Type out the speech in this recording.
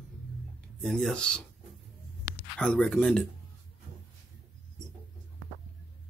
And yes, highly recommend it.